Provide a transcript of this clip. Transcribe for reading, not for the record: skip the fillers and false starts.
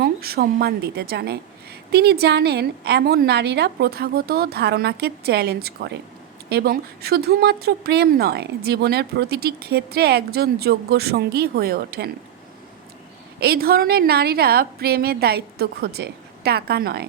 সম্মান দিতে জানে। তিনি জানেন এমন নারীরা প্রথাগত ধারণাকে চ্যালেঞ্জ করে এবং শুধুমাত্র প্রেম নয়, জীবনের প্রতিটি ক্ষেত্রে একজন যোগ্য সঙ্গী হয়ে ওঠেন। এই ধরনের নারীরা প্রেমে দায়িত্ব খোঁজে, টাকা নয়।